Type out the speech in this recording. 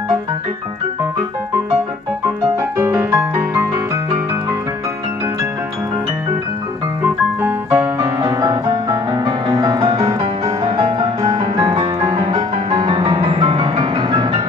(no speech)